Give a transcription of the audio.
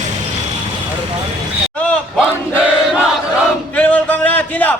বন্দে মাতরম। তৃণমূল কংগ্রেস জিন্দাবাদ।